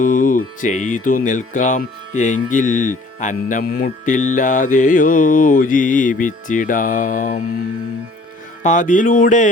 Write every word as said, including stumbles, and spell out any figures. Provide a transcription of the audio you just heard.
ചെയ്തു നിൽക്കാം, എങ്കിൽ അന്നം മുട്ടില്ലാതെയോ ജീവിച്ചിടാം. അതിലൂടെ.